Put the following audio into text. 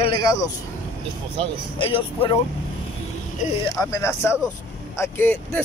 Delegados. Desposados. Ellos fueron amenazados a que.